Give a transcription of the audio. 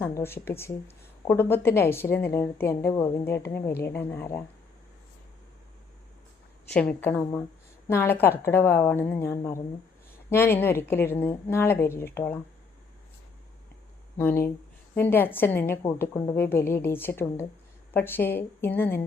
സന്തോഷിപ്പിച്ച് കുടുംബത്തിന്റെ ഐശ്വര്യം നിലനിർത്തി എന്റെ ഗോവിന്ദേട്ടന് ബലിയിടാൻ ആരാ? ക്ഷമിക്കണം ഉമ്മ, നാളെ കർക്കിടവാവാണെന്ന് ഞാൻ മറന്നു. ഞാൻ ഇന്ന് ഒരിക്കലിരുന്ന് നാളെ ബലിയിട്ടോളാം. മോനെ, നിന്റെ അച്ഛൻ നിന്നെ കൂട്ടിക്കൊണ്ടുപോയി ബലിയിടിയിച്ചിട്ടുണ്ട്. പക്ഷേ ഇന്ന് നിന്റെ